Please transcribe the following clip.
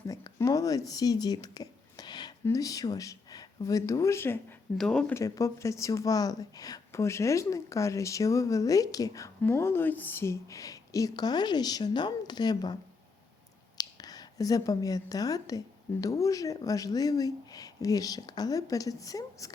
Молодці, дітки! Ну що ж, ви дуже добре попрацювали. Пожежник каже, що ви великі молодці, і каже, що нам треба запам'ятати дуже важливий віршик. Але перед цим